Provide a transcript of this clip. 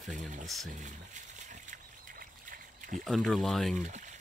Thing in the scene. The underlying